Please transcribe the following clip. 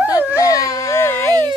Bye-bye.